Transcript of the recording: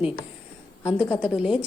అందుకతడు లేచి.